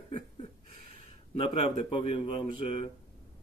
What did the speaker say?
Naprawdę powiem wam, że